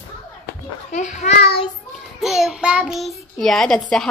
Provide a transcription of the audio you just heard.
The house, two puppies. Yeah, that's the